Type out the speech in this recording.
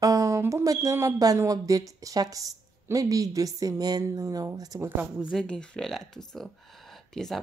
Bon, mentnan m ap ba nou update chak maybe 2 semèn, you know, sa se mwen k ap wouze gen flè la tou, so. Pye.